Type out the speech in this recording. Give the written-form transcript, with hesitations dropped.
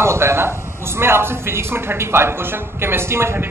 होता है ना, उसमें आपसे फिजिक्स में 35 क्वेश्चन, केमिस्ट्री में 35।